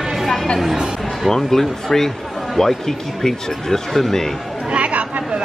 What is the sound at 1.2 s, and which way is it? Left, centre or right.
Speech, centre.